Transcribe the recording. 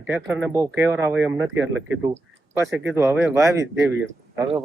ટ્રેક્ટરને બહુ કેવરાવે એમ નથી, એટલે કીધું પછી કીધું હવે વાવી જ દેવી એમ. હવે.